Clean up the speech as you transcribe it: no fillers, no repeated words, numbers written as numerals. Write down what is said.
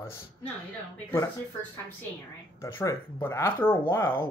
No, you don't, because it's your first time seeing it, right? That's right. But after a while,